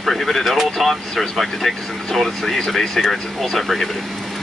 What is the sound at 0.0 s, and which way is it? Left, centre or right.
Speech, centre.